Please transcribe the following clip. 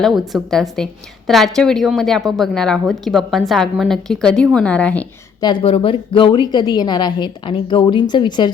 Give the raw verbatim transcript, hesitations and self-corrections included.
उत्सुकता असते. तर आजच्या व्हिडिओमध्ये आपण बघणार आहोत की बाप्पांचं आगमन नक्की कधी होणार आहे, त्याचबरोबर गौरी कधी येणार आहेत आणि गौरींचं विसर्जन.